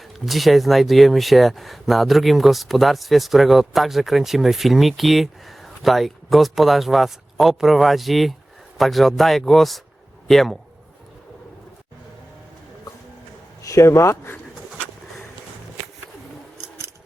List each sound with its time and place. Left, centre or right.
0.3 s speech: centre
13.6 s a man's voice: left